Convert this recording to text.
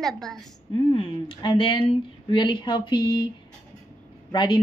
The bus. And then really happy riding.